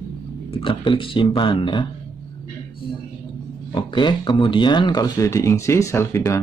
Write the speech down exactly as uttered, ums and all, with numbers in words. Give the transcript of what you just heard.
Kita klik simpan ya. Oke, kemudian kalau sudah diisi selfie dengan